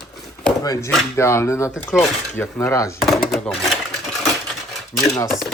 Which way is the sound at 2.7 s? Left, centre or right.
Left.